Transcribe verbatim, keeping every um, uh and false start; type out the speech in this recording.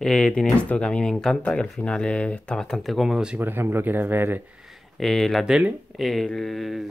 Eh, tiene esto que a mí me encanta, que al final eh, está bastante cómodo si por ejemplo quieres ver eh, la tele. El